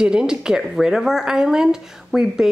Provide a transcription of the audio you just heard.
Didn't get rid of our island. We